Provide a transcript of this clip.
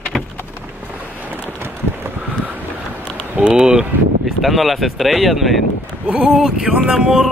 Vistando las estrellas, men. ¿Qué onda, morro?